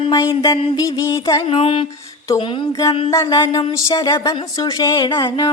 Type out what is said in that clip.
Maindan വിവീതനും Thungon നളനും ശരഭൻ സുഷേണനും.